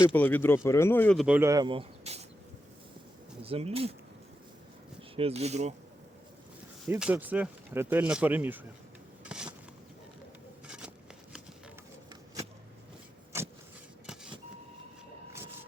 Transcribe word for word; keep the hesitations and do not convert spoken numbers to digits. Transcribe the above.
Сипали відро перегною, додаємо землі, ще з відро. І це все ретельно перемішуємо.